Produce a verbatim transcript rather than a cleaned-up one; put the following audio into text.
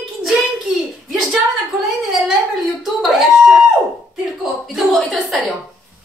Dzięki, dzięki! Wjeżdżamy na kolejny level YouTube'a jeszcze! Tylko I to, było, i to jest serio.